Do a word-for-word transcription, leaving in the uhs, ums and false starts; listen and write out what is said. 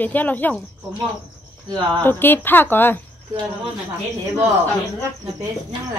Thế là xong. Tôi kịp phá coi.